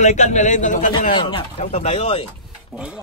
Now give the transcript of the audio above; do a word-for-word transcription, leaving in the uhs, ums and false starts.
Lấy cân này lên, cân như nào. Trong tầm đấy thôi.